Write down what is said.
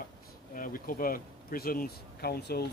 We cover prisons, councils.